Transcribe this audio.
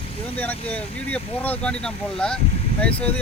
இது வந்து எனக்கு வீடியோ போடுறதுக்காண்டி நான் போடல. தயவுசெய்து.